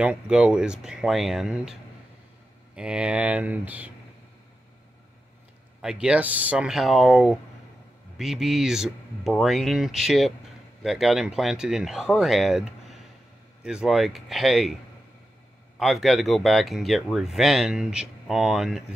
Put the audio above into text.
Don't go as planned. And I guess somehow BB's brain chip that got implanted in her head is like, hey, I've got to go back and get revenge on